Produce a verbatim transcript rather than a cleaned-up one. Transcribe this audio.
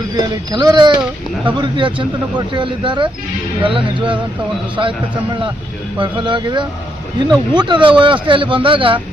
ಅಭಿವೃದ್ಧಿಯಲ್ಲಿ ಕೆಲವರೇ ಅಭಿವೃದ್ಧಿಯ ಚಿಂತನಗೋಷ್ಠಿಯಲ್ಲಿದ್ದಾರೆ. ಇವೆಲ್ಲ ನಿಜವಾದಂಥ ಒಂದು ಸಾಹಿತ್ಯ ಸಮ್ಮೇಳನ ವೈಫಲ್ಯವಾಗಿದೆ. ಇನ್ನು ಊಟದ ವ್ಯವಸ್ಥೆಯಲ್ಲಿ ಬಂದಾಗ.